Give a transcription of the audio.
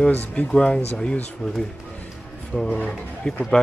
Those big ones are used for people.